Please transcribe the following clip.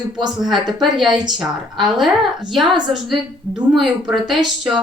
Послуги, а тепер я HR. Але я завжди думаю про те, що